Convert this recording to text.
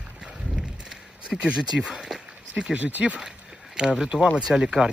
Скільки життів врятувала ця лікарня.